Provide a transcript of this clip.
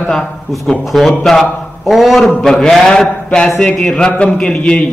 उसको खोदता और बगैर पैसे की रकम के लिए।